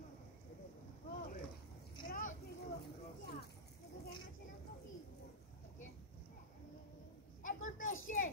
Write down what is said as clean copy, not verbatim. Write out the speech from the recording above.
Oh, però credo che è una cena un po' figlia. Perché? Ecco il pesce!